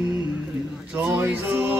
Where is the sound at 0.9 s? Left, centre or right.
Right.